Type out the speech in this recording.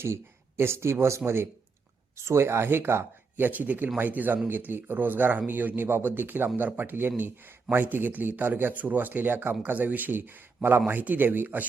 ST बसमध्ये सोय आहे का याची देखील माहिती जाणून घेतली. रोजगार हमी योजनेबाबत देखील आमदार पाटील यांनी माहिती घेतली. तालुक्यात सुरू असलेल्या कामकाजाविषयी मला माहिती द्यावी अशी.